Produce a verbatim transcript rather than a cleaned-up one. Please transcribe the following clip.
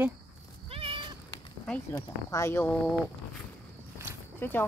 はい、シロちゃんおはよう。シロちゃん。